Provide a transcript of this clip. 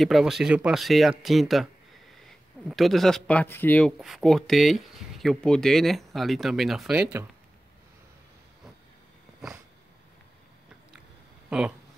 E para vocês, eu passei a tinta em todas as partes que eu cortei, que eu podei, né? Ali também na frente, ó. Ó.